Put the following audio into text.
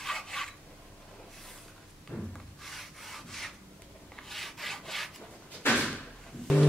(no speech)